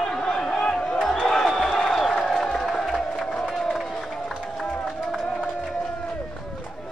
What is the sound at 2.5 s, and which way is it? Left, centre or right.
Music, centre.